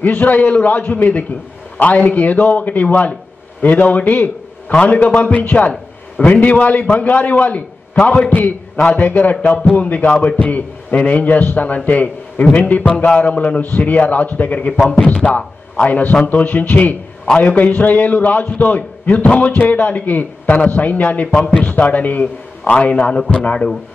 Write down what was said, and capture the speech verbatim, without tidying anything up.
ఇజ్రాయేలు రాజు మీదకి. ఆయనకి ఏదో ఒకటి ఇవ్వాలి, ఏదో ఒకటి కానుక పంపించాలి, వెండి ఇవ్వాలి, బంగారు ఇవ్వాలి. కాబట్టి నా దగ్గర డబ్బు ఉంది కాబట్టి నేనేం చేస్తానంటే ఈ వెండి బంగారములను సిరియా రాజు దగ్గరికి పంపిస్తా. ఆయన సంతోషించి ఆ యొక్క ఇజ్రాయేలు రాజుతో యుద్ధము చేయడానికి తన సైన్యాన్ని పంపిస్తాడని ఆయన అనుకున్నాడు.